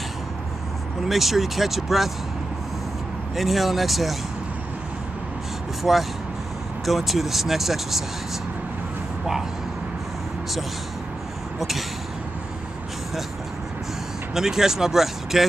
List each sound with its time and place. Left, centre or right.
1.0 s speech: centre
3.3 s speech: centre
5.9 s speech: centre
14.3 s speech: centre